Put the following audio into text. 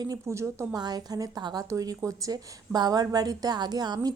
পুজো, তো মা এখানে তাগা তৈরি করছে। বাবার বাড়িতে আগে আমি।